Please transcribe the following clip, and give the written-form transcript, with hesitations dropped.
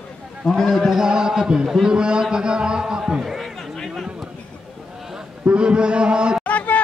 ᱚᱸᱰᱮ ᱡᱟᱭᱜᱟ ᱟᱲᱟᱜ ᱠᱟᱯᱮ, ᱠᱩᱲᱤ ᱵᱚᱭᱦᱟ ᱡᱟᱭᱜᱟ ᱟᱲᱟᱜ ᱠᱟᱯᱮ᱾ ᱠᱩᱲᱤ ᱵᱚᱭᱦᱟ᱾